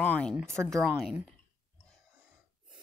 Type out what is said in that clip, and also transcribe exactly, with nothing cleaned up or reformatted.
Drawing for drawing.